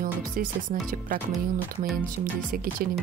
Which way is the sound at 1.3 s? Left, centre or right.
Centre.